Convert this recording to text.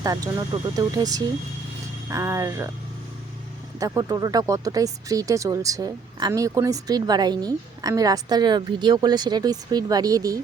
তার জন্য টোটোতে উঠেছি। আর দেখো টোটোটা কতটা স্পিডে চলছে। আমি কোনো স্পিড বাড়াইনি, আমি রাস্তার ভিডিও করলে সেটা একটু স্পিড বাড়িয়ে দিই।